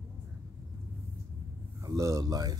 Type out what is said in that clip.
I love life.